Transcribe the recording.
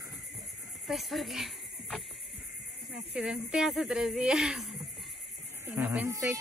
Pues porque me accidenté hace 3 días y no pensé.